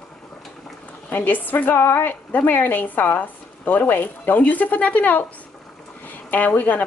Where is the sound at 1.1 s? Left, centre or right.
Left.